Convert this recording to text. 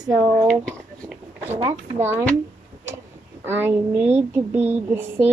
So that's done. I need to be the same.